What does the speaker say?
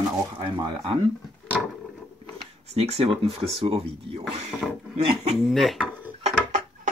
Auch einmal an. Das nächste wird ein Frisurvideo. Nee.